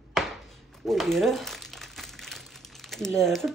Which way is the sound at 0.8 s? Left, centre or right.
Centre.